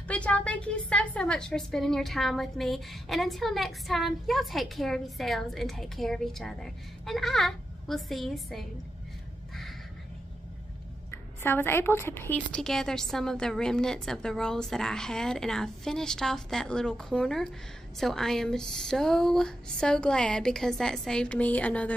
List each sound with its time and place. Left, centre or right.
0.1 s a woman's voice: centre
11.1 s a woman's voice: centre